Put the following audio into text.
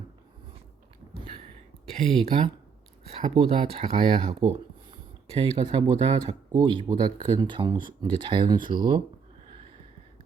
K가 4보다 작아야 하고, K가 4보다 작고 2보다 큰 정수, 이제 자연수.